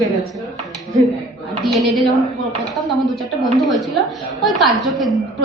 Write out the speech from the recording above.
গেছে। আর ডিএলএডে যখন পড়তাম তখন দু চারটে বন্ধু হয়েছিল, ওই কার্যক্ষেত্র।